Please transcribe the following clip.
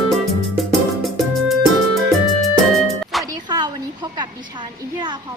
สวัสดีค่ะ วันนี้พบกับดิฉันอินทิราพร